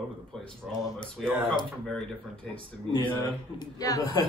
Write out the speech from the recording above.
Over the place for all of us. We all come from very different tastes in music. Yeah.